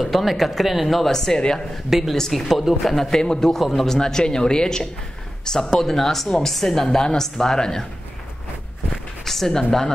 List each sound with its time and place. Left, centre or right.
0.2 s speech: centre
1.9 s speech: centre
2.1 s speech: centre
3.1 s a woman's voice: centre
3.5 s a woman's voice: centre
9.2 s speech: centre